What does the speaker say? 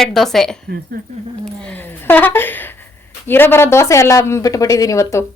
ದೋಸೆ ಇರೋ ಬರೋ ದೋಸೆ ಎಲ್ಲ ಬಿಟ್ಬಿಟ್ಟಿದ್ದೀನಿ ಇವತ್ತು.